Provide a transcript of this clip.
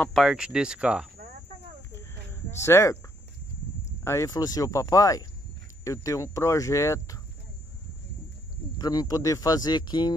Uma parte desse carro, certo? Aí ele falou assim: ô papai, eu tenho um projeto para me poder fazer aqui.